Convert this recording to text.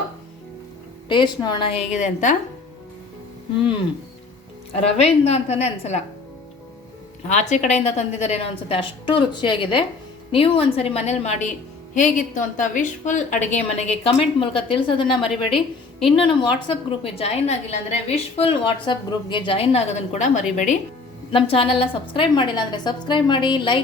Taste ನೋಡೋಣ ಹೇಗಿದೆ ಅಂತ. ರವೆಯಿಂದ ಅಂತಲೇ ಅನ್ಸಲ್ಲ, ಆಚೆ ಕಡೆಯಿಂದ ತಂದಿದ್ದಾರೇನೋ ಅನ್ಸುತ್ತೆ, ಅಷ್ಟು ರುಚಿಯಾಗಿದೆ. ನೀವು ಒಂದ್ಸರಿ ಮನೇಲಿ ಮಾಡಿ ಹೇಗಿತ್ತು ಅಂತ ವಿಶ್ಫುಲ್ ಅಡುಗೆ ಮನೆಗೆ ಕಮೆಂಟ್ ಮೂಲಕ ತಿಳಿಸೋದನ್ನು ಮರಿಬೇಡಿ. ಇನ್ನೂ ನಮ್ಮ ವಾಟ್ಸಪ್ ಗ್ರೂಪ್ಗೆ ಜಾಯಿನ್ ಆಗಿಲ್ಲ ಅಂದರೆ ವಿಶ್ಫುಲ್ ವಾಟ್ಸಪ್ ಗ್ರೂಪ್ಗೆ ಜಾಯಿನ್ ಆಗೋದನ್ನು ಕೂಡ ಮರಿಬೇಡಿ. ನಮ್ಮ ಚಾನಲ್ನ ಸಬ್ಸ್ಕ್ರೈಬ್ ಮಾಡಿಲ್ಲ ಅಂದರೆ ಸಬ್ಸ್ಕ್ರೈಬ್ ಮಾಡಿ, ಲೈಕ್.